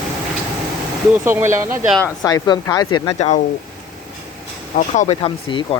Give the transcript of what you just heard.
ดูทรงไปแล้วน่าจะใส่เฟืองท้ายเสร็จน่าจะเอาเข้าไปทำสีก่อน